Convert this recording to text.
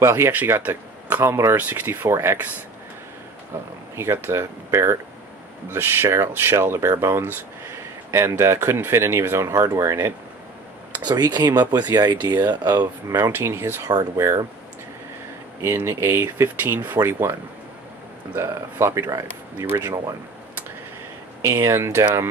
Well, he actually got the Commodore 64X. He got the shell, the bare bones, and couldn't fit any of his own hardware in it. So he came up with the idea of mounting his hardware in a 1541, the floppy drive, the original one. And